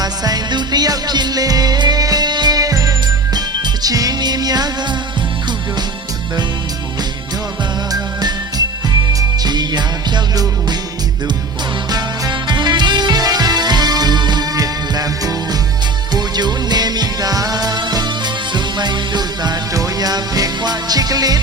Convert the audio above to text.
ဆိုင်သူတယောက်ဖြစ်လေ အခြေအနေများကခုတော့အသုံးမဝင်တော့ပါ ခြေရာဖြောက်လို့အဝေးသို့ကွာ လူရဲ့လမ်းပို့ကိုကြိုးနေမိတာ စုံမိုင်းလို့သာတော်ရဖဲခွာချစ်ကလေး။